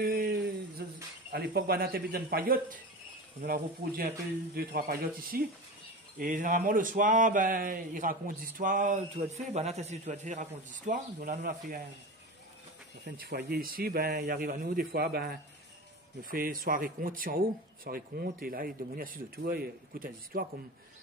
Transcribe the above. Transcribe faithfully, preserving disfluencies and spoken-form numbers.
À l'époque, on a dans une paillote. On a reproduit un peu deux, trois paillotes ici. Et généralement, le soir, ben, il raconte des histoires, tout à fait. Ben, là, tout à fait, il raconte des histoires. Donc là, on a fait un, on a fait un petit foyer ici. Ben, il arrive à nous, des fois, ben, on fait soirée conte ici en haut, soirée conte, et là, il demande assis autour, et écoute des histoires comme.